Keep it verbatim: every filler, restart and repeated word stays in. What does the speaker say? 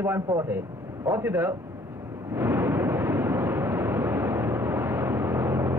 One forty. Off you go.